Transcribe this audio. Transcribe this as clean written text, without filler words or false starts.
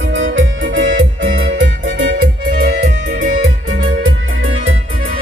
(no speech)